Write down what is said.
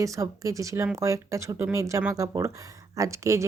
সব কেচেছিলাম কয়েকটা ছোটো মেয়ের জামা কাপড়। আজকে যে।